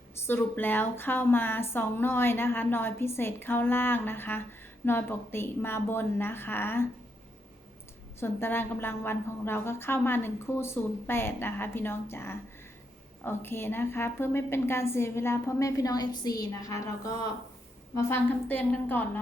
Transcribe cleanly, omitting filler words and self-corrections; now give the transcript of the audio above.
สรุปแล้วเข้ามา2นอยนะคะ นอยพิเศษเข้าล่างนะคะ นอยปกติมาบนนะคะ ส่วนตารางกำลังวันของเราก็เข้ามา1คู่08นะคะ พี่น้องจ๋า โอเคนะคะ เพื่อไม่เป็นการเสียเวลาพ่อแม่พี่น้อง FC นะคะ เราก็ มาฟังคำเตือนกันก่อนเนาะ